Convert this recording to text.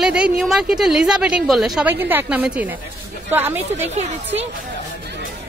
দেই, নিউ মার্কেটে লিজা বেডিং বললে সবাই কিন্তু এক নামে চিনে। তো আমি একটু দেখিয়ে দিচ্ছি।